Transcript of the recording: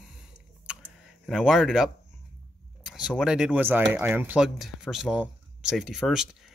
And I wired it up. So what I did was I unplugged, first of all, safety first.